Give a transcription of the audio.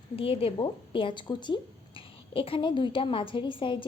দিয়ে দেব পেঁয়াজ কুচি। এখানে দুইটা মাঝারি সাইজের।